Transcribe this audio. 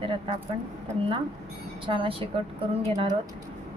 तर आता आपण त्यांना छान असे कट करून घेणार आहोत.